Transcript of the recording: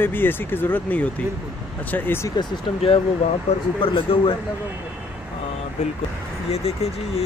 भी एसी की ज़रूरत नहीं होती। अच्छा, एसी का सिस्टम जो है वो वहाँ पर ऊपर लगा हुआ है। हाँ बिल्कुल। ये देखें जी, ये।